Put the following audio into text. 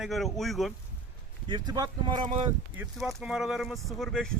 Göre uygun. İrtibat numaralarımız 0500.